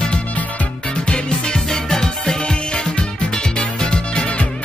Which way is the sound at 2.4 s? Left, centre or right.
Left.